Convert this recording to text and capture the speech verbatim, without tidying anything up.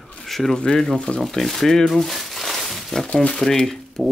Cheiro verde, vamos fazer um tempero. Já comprei.